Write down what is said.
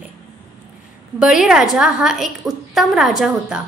बळीराजा हा एक उत्तम राजा होता.